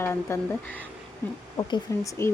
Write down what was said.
ಅಂತಂದು. Okay friends, ಈ.